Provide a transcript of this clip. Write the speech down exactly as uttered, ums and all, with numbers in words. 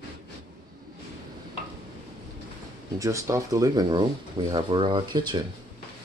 And just off the living room, we have our uh, kitchen.